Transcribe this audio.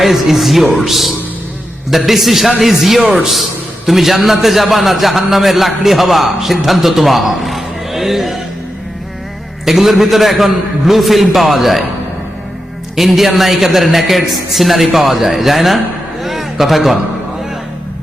Is yours, the decision is yours. তুমি জান্নাতে যাবা না জাহান্নামের লাকড়ি হবা, সিদ্ধান্ত তোমার। এগুলোর ভিতরে এখন ব্লু ফিল্ম পাওয়া যায়, ইন্ডিয়ান নায়িকাদের নেকেড সিনারি পাওয়া যায়, যায় না? কথা কন।